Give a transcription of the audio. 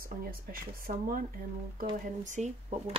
on your special someone, and we'll go ahead and see what will